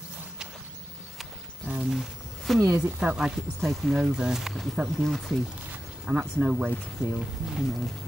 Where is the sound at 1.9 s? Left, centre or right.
Centre.